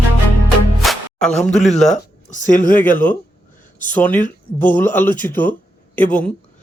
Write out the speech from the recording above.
আলহামদুলিল্লাহ, সেল হয়ে গেল সনির বহুল আলোচিত এবং